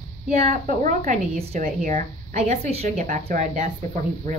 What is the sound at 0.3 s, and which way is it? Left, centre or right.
A woman's voice, right.